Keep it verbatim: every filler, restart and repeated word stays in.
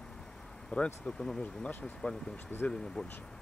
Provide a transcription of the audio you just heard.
Разница только, ну, между нашими спальниками, что зелени больше.